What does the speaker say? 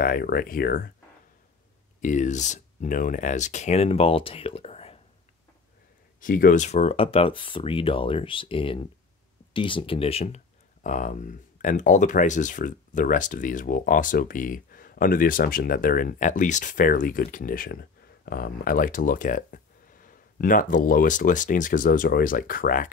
Guy right here is known as Cannonball Taylor. He goes for about $3 in decent condition. And all the prices for the rest of these will also be under the assumption that they're in at least fairly good condition. I like to look at not the lowest listings because those are always like cracked.